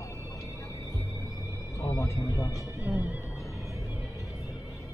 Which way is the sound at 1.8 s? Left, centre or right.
Left.